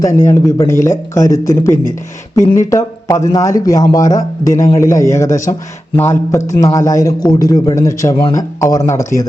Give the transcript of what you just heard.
തന്നെയാണ് വിപണിയിലെ കരുത്തിന് പിന്നിൽ. പിന്നിട്ട 14 വ്യാപാര ദിനങ്ങളിലായി ഏകദേശം 44,000 കോടി രൂപയുടെ നിക്ഷേപമാണ് അവർ നടത്തിയത്.